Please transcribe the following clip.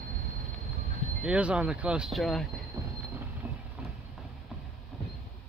He is on the close track.